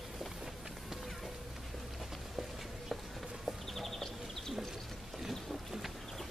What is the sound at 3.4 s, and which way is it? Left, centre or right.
Horse, centre.